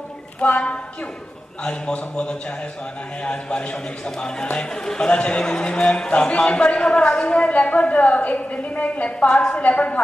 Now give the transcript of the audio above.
1 Q. आज मौसम बहुत अच्छा है, सुहाना है, आज बारिश होने की संभावना है। पता चले दिल्ली में तापमान। बड़ी खबर आ रही है, लेपर्ड एक दिल्ली में एक पार्क से लेपर्ड।